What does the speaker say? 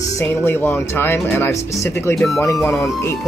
Insanely long time, and I've specifically been wanting one on 8.